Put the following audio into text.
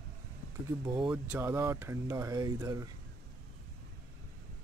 क्योंकि बहुत ज़्यादा ठंडा है इधर।